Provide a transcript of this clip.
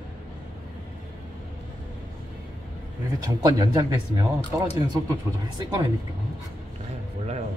그래서 정권 연장됐으면 떨어지는 속도 조절했을 거라니까. 아, 몰라요.